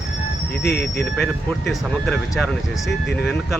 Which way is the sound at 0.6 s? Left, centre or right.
Left.